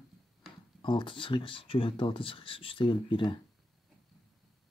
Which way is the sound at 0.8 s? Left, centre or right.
Centre.